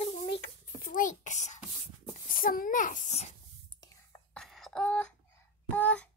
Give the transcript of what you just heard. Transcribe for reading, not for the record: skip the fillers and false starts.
Little makeup flakes. Some mess.